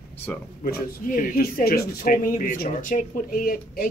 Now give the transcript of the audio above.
So. Which is, Yeah, he said he told me he was going to check with